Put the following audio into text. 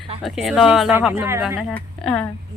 โอเค รอหอมหนุ่มก่อนนะคะ